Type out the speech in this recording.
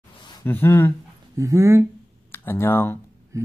안녕.